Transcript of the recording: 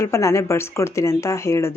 ಸ್ವಲ್ಪ ನಾನೇ ಬಡಿಸ್ಕೊಡ್ತೀನಿ ಅಂತ ಹೇಳಿದ್ಲು.